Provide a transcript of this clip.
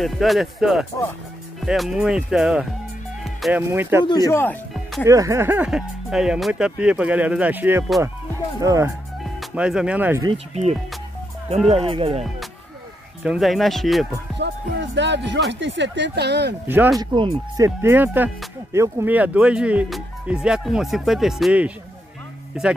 Olha só. É muita, ó. É muita pipa. tudo Jorge. Aí, é muita pipa, galera, da xepa, ó. Ó, mais ou menos umas 20 pipas. Estamos aí, galera. Estamos aí na xepa. Só por curiosidade, Jorge tem 70 anos. Jorge com 70, eu com 62 e Zé com 56. Isso aqui.